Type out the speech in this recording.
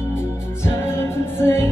Time can take.